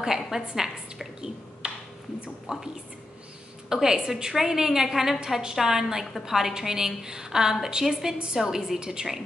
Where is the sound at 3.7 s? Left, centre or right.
Centre.